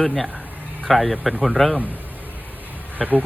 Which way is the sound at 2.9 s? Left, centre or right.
Right.